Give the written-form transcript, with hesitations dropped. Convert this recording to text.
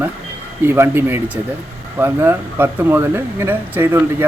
ഈ വണ്ടി മേടിച്ചത്. വന്ന് 10 മുതൽ ഇങ്ങനെ ചെയ്തുകൊണ്ടിരിക്കുക.